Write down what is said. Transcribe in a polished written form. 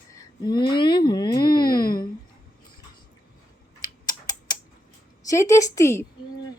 হুম, সেই টেস্টি।